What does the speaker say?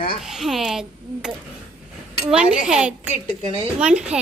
Egg, one egg. ഇട്ടിക്കണ്. One.